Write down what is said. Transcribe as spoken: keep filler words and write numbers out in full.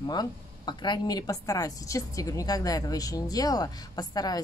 По крайней мере, постараюсь. Честно тебе говорю, никогда этого еще не делала. Постараюсь.